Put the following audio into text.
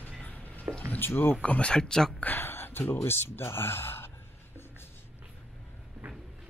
쭉 한번 살짝 둘러보겠습니다.